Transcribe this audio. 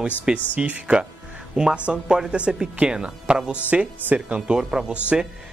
Específica, uma ação que pode até ser pequena, para você ser cantor, para você.